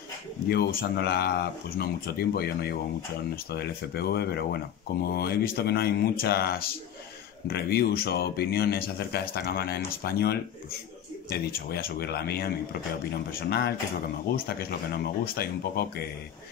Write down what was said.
Llevo usándola pues no mucho tiempo, yo no llevo mucho en esto del FPV, pero bueno, como he visto que no hay muchas reviews o opiniones acerca de esta cámara en español, pues he dicho, voy a subir la mía, mi propia opinión personal, qué es lo que me gusta, qué es lo que no me gusta y un poco que